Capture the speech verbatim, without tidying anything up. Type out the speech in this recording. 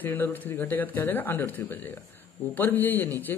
Three under root three घटेगा तो क्या हो जाएगा, अंडर थ्री बचेगा। ऊपर भी यही है, नीचे।